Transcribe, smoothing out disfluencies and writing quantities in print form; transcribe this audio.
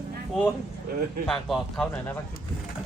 โอ้ยฝากบอกเขาหน่อยนะว่าคิดถึง